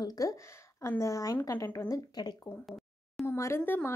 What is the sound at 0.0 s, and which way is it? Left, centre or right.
A woman's voice, left.